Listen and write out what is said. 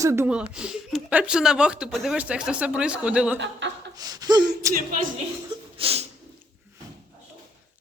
Задумала. Перше на вахту подивишся, як це все происходило. Не пожи.